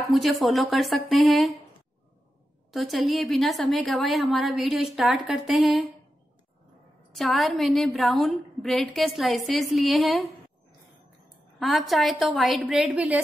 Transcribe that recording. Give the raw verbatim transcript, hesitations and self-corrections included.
आप मुझे फॉलो कर सकते हैं। तो चलिए बिना समय गवाए हमारा वीडियो स्टार्ट करते हैं। चार मैंने ब्राउन ब्रेड के स्लाइसेस लिए हैं। आप चाहे तो वाइट ब्रेड भी ले।